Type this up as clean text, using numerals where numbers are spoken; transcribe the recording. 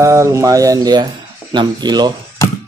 Lumayan dia 6 kilo.